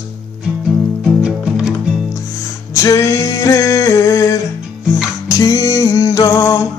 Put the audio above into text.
Jaded kingdom.